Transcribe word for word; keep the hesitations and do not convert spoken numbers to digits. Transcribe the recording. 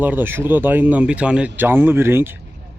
Şurada dayımdan bir tane canlı bir renk.